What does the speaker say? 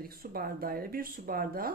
Su bardağıyla bir su bardağı.